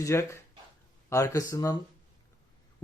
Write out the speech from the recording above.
Arkasından.